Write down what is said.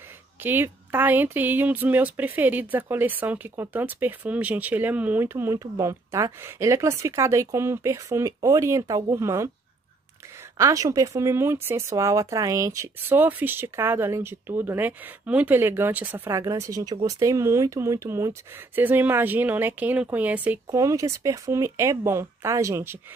Que tá entre aí um dos meus preferidos da coleção, que com tantos perfumes, gente, ele é muito, muito bom, tá? Ele é classificado aí como um perfume oriental gourmand. Acho um perfume muito sensual, atraente, sofisticado além de tudo, né? Muito elegante essa fragrância, gente. Eu gostei muito, muito, muito. Vocês não imaginam, né? Quem não conhece aí como que esse perfume é bom, tá, gente?